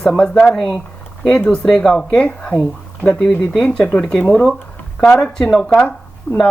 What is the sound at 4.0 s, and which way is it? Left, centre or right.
Speech, centre.